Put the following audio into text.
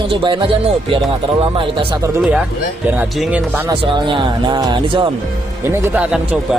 Cobain aja Nu, biar nggak terlalu lama, kita starter dulu ya. Biar nggak dingin, panas soalnya. Nah, ini John, ini kita akan coba.